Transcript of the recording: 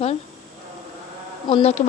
অন্য একটা।